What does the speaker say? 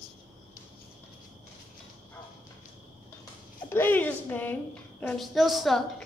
I played this game and I'm still stuck.